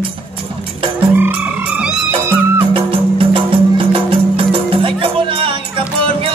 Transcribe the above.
Hai kebun, kebun.